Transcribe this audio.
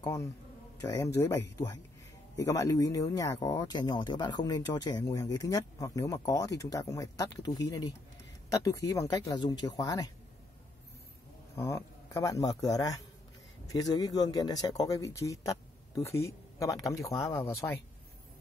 Con trẻ em dưới 7 tuổi thì các bạn lưu ý, nếu nhà có trẻ nhỏ thì các bạn không nên cho trẻ ngồi hàng ghế thứ nhất, hoặc nếu mà có thì chúng ta cũng phải tắt cái túi khí này đi. Tắt túi khí bằng cách là dùng chìa khóa này. Đó, các bạn mở cửa ra, phía dưới cái gương kia nó sẽ có cái vị trí tắt túi khí, các bạn cắm chìa khóa vào và xoay.